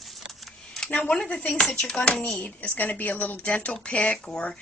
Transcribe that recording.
Now, one of the things that you're going to need is going to be a little dental pick or